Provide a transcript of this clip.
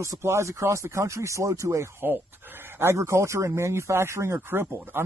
Supplies across the country slow to a halt. Agriculture and manufacturing are crippled.